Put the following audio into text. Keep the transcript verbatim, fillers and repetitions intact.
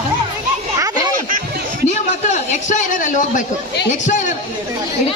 ನೀವು ಮಕ್ಕಳು ಎಕ್ಸ್ಟ್ರಾ ಇರೋರಲ್ಲಿ ಹೋಗ್ಬೇಕು, ಎಕ್ಸ್ಟ್ರಾ ಇರೋ.